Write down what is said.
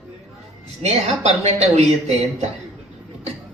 ಸ್ನೇಹ permanent ಆಗಿ ಉಳಿಯುತ್ತೆ ಅಂತ.